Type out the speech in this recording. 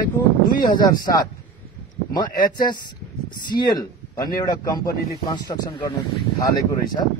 2007 मा HSCL भन्ने एउटा कम्पनीले कन्स्ट्रक्सन गर्नु थालेको रहेछ।